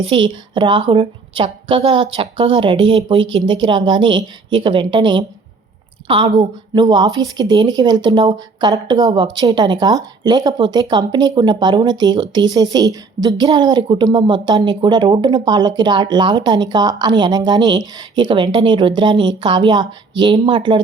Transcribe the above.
రాహుల్ చక్కగా చక్కగా రెడీ అయిపోయి కిందకి రాగానే ఇక వెంటనే, ఆగు, నువ్వు ఆఫీస్కి దేనికి వెళ్తున్నావు? కరెక్ట్గా వర్క్ చేయటానికా, లేకపోతే కంపెనీకి ఉన్న పరువును తీసేసి దుగ్గిరాల వారి కుటుంబం మొత్తాన్ని కూడా రోడ్డును పాలకి లాగటానికా అని అనగానే ఇక వెంటనే రుద్రాని, కావ్య ఏం మాట్లాడు?